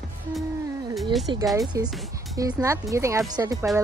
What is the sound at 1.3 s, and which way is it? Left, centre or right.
Speech, centre.